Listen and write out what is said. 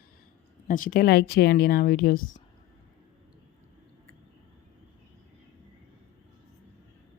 నచ్చితే లైక్ చేయండి నా వీడియోస్.